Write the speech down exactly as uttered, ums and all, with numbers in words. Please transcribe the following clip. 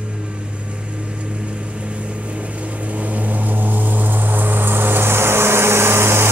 (no speech)